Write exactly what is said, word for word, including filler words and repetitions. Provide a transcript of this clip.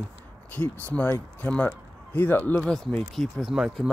keeps my command. He that loveth me keepeth my commandments.